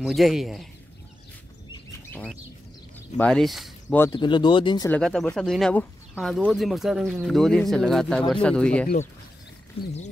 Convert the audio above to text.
मुझे ही है। और बारिश बहुत, मतलब 2 दिन से लगातार बरसात हुई ना अब। हाँ, 2 दिन बरसात हुई। 2 दिन से लगातार बरसात हुई है।